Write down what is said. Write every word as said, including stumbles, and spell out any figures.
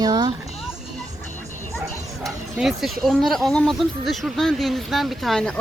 Ya. Neyse, şu- onları alamadım. Size şuradan denizden bir tane.